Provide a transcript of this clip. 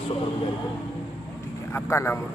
विश्वकर्मा को। ठीक है, आपका नाम?